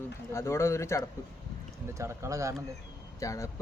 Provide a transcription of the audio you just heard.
അതോടെ ഒരു ചടപ്പ്. എന്താ ചടക്കാനുള്ള കാരണം എന്താ? ചടപ്പ്.